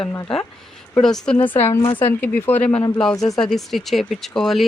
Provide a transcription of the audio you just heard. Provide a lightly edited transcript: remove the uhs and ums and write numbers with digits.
అనమాట. ఇప్పుడు వస్తున్న శ్రావణ మాసానికి బిఫోరే మనం బ్లౌజెస్ అది స్టిచ్ చేయించుకోవాలి.